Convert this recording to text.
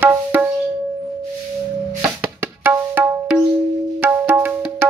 (no speech)